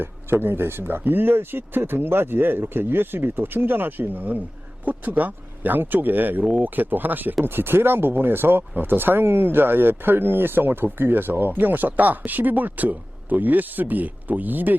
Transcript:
적용이 되어 있습니다. 1열 시트 등받이에 이렇게 USB 또 충전할 수 있는 포트가 양쪽에 이렇게 또 하나씩 좀 디테일한 부분에서 어떤 사용자의 편의성을 돕기 위해서 신경을 썼다. 12V, 또 USB, 또